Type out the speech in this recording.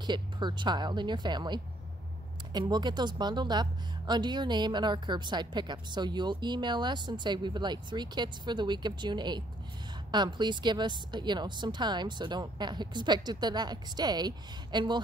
Kit per child in your family. And we'll get those bundled up under your name at our curbside pickup. So you'll email us and say, we would like 3 kits for the week of June 8th. Please give us, some time, so don't expect it the next day. And we'll